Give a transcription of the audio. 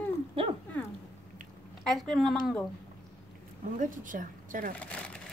No. Ice cream nga mango. Mangga jud siya. Sarap.